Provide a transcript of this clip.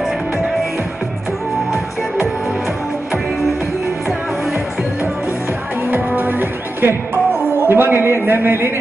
ကဲညီမငယ်လေးရဲ့နာမည်လေးနဲ့။